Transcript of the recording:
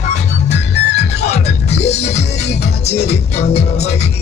Berry berry बाजे रे पलाई।